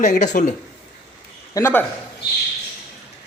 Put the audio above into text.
என்கிட்ட சொல்லு. என்ன பார்.